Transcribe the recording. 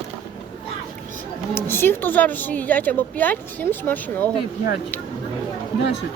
Всі, хто зараз їдять або п'ять, всім смачного. Ти 5. 10.